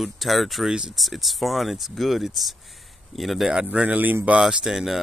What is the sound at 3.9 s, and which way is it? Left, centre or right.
Speech, right.